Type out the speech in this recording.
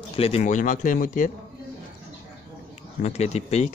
ឃ្លាទី1ខ្ញុំឲ្យឃ្លាមួយទៀតមកឃ្លាទី2។